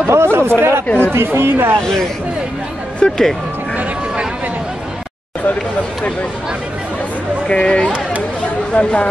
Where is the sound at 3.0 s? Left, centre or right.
Centre.